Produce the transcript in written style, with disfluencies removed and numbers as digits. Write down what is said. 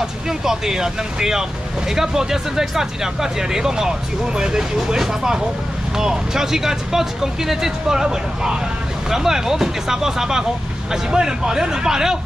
一张大块啦，两块哦，下到铺遮算在价一粒，价一粒来讲吼，一份卖一份卖300块，哦，超市价一包1公斤的，这一包来卖200，人买无问题，三包300块，还是买两包了200了。